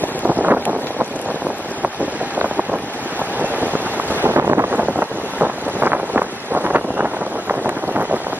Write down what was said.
(no speech)